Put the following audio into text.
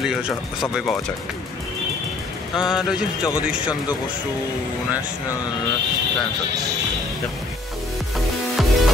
Subway পাওয়া যাক। আর ওই যে জগদীশ চন্দ্র বসু ন্যাশনাল।